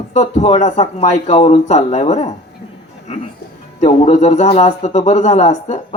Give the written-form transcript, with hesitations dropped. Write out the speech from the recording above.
तो थोडासा मायकावरून चाललाय बरं. तेवढं जर झालं असतं तर बरं झालं असतं.